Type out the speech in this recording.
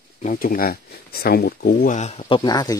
Nói chung là sau một cú vấp ngã thì.